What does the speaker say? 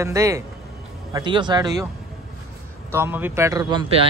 दे हटियो side हुई। तो हम अभी पेट्रोल पंप पे आए।